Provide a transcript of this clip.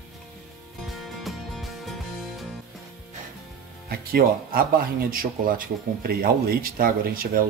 Aqui, ó, a barrinha de chocolate que eu comprei ao leite, tá? Agora a gente vai